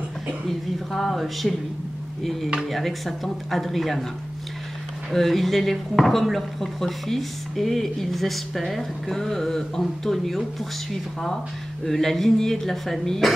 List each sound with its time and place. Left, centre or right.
0.5 s speech: centre
2.6 s speech: centre
5.1 s speech: centre